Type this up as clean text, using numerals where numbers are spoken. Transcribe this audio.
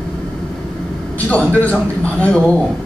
기도 안 되는 사람들이 많아요.